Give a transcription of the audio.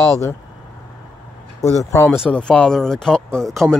Father, or the promise of the Father, or the coming.